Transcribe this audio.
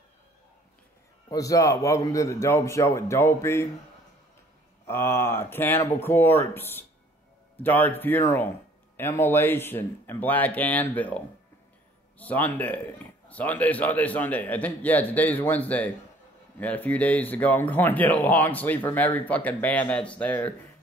What's up? Welcome to the Dope Show with Dopey. Cannibal Corpse, Dark Funeral, Immolation, and Black Anvil. Sunday. Sunday, Sunday, Sunday. I think, yeah, today's Wednesday. Got a few days to go. I'm going to get a long sleep from every fucking band that's there.